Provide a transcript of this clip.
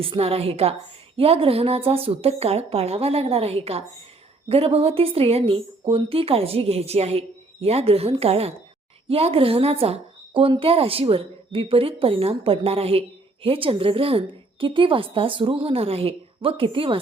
दिसणार आहे का? या ग्रहणाचा सूतक काळ पाळावा लागणार आहे का? गर्भवती स्त्रियांनी कोणती काळजी घ्यायची आहे? या ग्रहण काळात या ग्रहणाचा कोणत्या राशीवर विपरीत परिणाम पडणार आहे? हे चंद्रग्रहण किती वाजता सुरू होणार आहे व किती वाजता?